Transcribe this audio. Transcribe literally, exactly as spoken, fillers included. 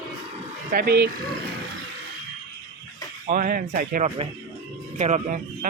ใส่ไปอีก อ๋อให้ใส่แครอทไว้ แครอทไว้.